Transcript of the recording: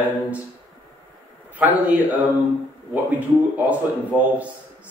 And finally, what we do also involves